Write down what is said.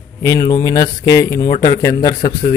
इन luminous के inverter के अंदर सबसे